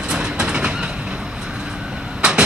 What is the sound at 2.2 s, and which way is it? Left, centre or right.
Train, centre.